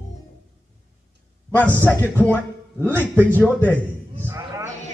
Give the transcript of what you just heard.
My second point, lengthens your days.